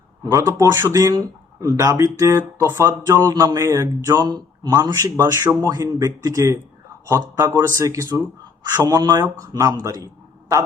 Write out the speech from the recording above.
গত পরশুদিন ঢাবিতে তোফাজ্জল নামে একজন মানসিক ভারসাম্যহীন ব্যক্তিকে হত্যা করেছে কিছু সমন্বয়ক নামধারী।